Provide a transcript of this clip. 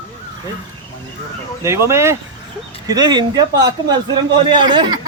ദൈവമേ, ഇത് ഇന്ത്യ പാക് മത്സരം പോലെയാണ്.